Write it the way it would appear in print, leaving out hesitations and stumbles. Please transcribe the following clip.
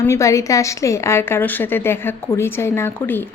আমি বাড়িতে আসলে আর কারোর সাথে দেখা করি চাই না করি,